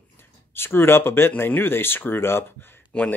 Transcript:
Screwed up a bit, and they knew they screwed up when